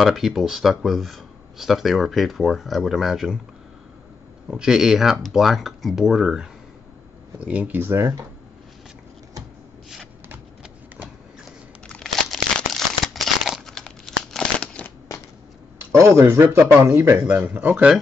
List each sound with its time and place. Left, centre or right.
0.0 s speech: centre
4.5 s speech: centre
7.3 s speech: centre
11.9 s crumpling: centre
15.9 s speech: right
17.4 s speech: centre